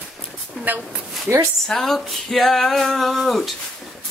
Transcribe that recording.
Nope. You're so cute.